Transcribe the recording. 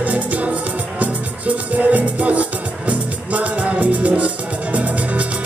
Suceden cosas maravillosas.